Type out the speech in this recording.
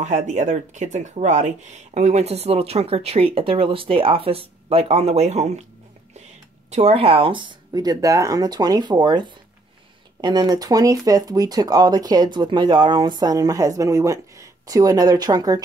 Had the other kids in karate, and we went to this little trunk or treat at the real estate office, like on the way home to our house. We did that on the 24th. And then the 25th, we took all the kids with my daughter and son and my husband. We went to another trunk or